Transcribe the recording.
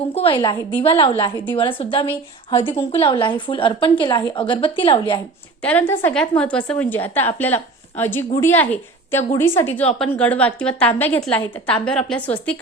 कुंकू वाहिला आहे, दिवा लावला आहे, दिवाला सुद्धा मी हळदी कुंकू लावला आहे, फुल अर्पण केलं आहे, अगरबत्ती लावली आहे. त्यानंतर सगळ्यात महत्त्वाचं म्हणजे आता आपल्याला जी गुढी आहे त्या गुढीसाठी जो आपण गडवा किंवा तांब्या घेतला आहे त्या तांब्यावर आपल्या स्वस्तिक.